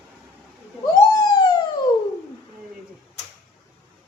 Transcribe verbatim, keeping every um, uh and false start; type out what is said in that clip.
এই যে।